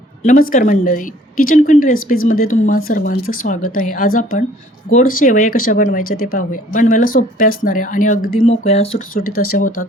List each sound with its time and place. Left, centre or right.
0.2 s speech: left
9.1 s speech: left